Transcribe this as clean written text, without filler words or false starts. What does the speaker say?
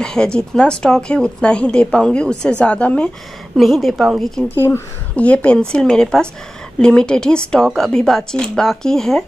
है, जितना स्टॉक है उतना ही दे पाऊँगी, उससे ज़्यादा मैं नहीं दे पाऊँगी क्योंकि ये पेंसिल मेरे पास लिमिटेड ही स्टॉक अभी बाकी है।